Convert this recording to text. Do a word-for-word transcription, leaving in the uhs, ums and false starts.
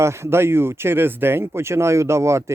Даю через день, починаю давати.